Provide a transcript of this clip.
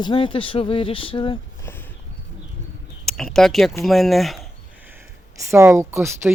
Знаєте, що вирішили? Так як в мене салко стоїть.